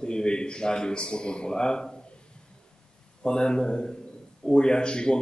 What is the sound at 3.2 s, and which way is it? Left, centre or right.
A man's voice, left.